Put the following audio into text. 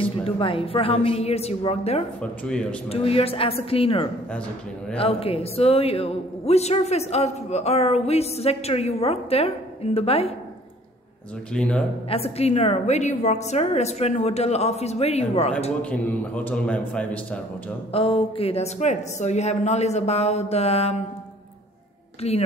To Dubai. For how many years you worked there? For 2 years, ma'am. 2 years as a cleaner. As a cleaner, yeah. Okay, so which surface or which sector you work there in Dubai? As a cleaner. As a cleaner, where do you work, sir? Restaurant, hotel, office, where do you work? I work in hotel, ma'am, 5-star hotel. Okay, that's great. So you have knowledge about the cleaner.